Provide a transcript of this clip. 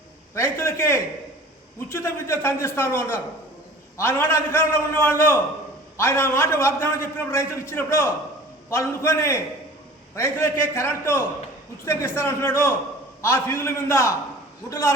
రైతులకి ఉచిత విద్యుత్ అందిస్తాను అన్నారు. ఆనాడు అధికారంలో ఉన్నవాళ్ళు ఆయన ఆ మాట వాగ్దానం చెప్పినప్పుడు, రైతులు ఇచ్చినప్పుడు వాళ్ళు అనుకొని రైతులకే కరెంటు ఉచితంగా ఇస్తానంటున్నాడు. ఆ ఫీజుల మీద గుడ్డలు.